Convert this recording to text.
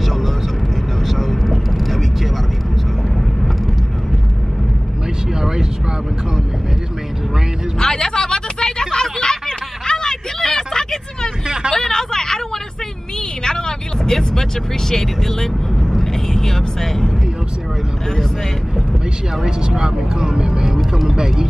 Show love, so, you know, show that we care about the people. So, you know. Make sure y'all rate, subscribe, and comment, man. This man just ran his mouth. That's what I was about to say. That's why I was laughing. I like, Dylan is talking too much. But then I was like, I don't want to say mean. I don't want to be like, it's much appreciated, Dylan. He upset. He upset right now. But yeah, man. Make sure y'all rate, subscribe, and comment, man. We coming back each